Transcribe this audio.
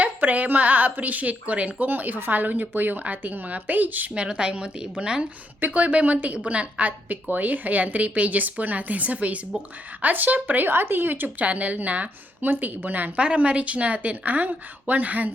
Syempre, ma-appreciate ko rin kung ifa-follow nyo po yung ating mga page. Meron tayong Munting Ibunan, Pikoy by Munting Ibunan at Pikoy. Ayan, 3 pages po natin sa Facebook. At syempre, yung ating YouTube channel na Munting Ibunan para ma-reach natin ang 100